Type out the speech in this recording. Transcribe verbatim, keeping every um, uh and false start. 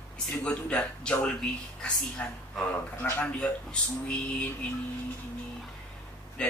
Istri gue tuh udah jauh lebih kasihan Hmm. karena kan dia nyusuin ini ini. Dan.